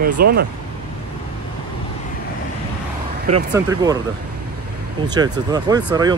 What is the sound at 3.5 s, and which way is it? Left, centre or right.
Speech, centre.